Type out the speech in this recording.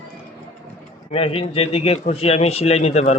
Machine যেদিকে খুশি আমি সেলাই নিতে পারবো।